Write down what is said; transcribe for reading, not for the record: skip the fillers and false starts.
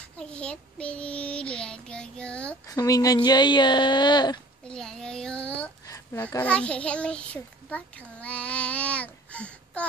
ให้เฮ็ดมีเหรียญเยอะ มีเงินเยอะ ๆเหรียญเยอะ ๆแล้วก็ ๆให้แข็งแรงมีสุขภาพแข็งแรง ก็